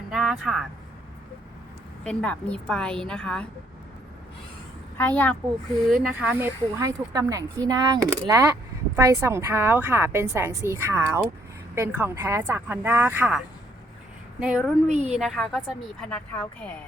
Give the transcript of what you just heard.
Honda ค่ะ เป็นแบบมีไฟนะคะ ผ้ายางปูพื้นนะคะ เมปูให้ทุกตำแหน่งที่นั่ง และไฟส่องเท้าค่ะ เป็นแสงสีขาว เป็นของแท้จาก Honda ค่ะ ในรุ่น V นะคะก็จะมีพนักเท้าแขน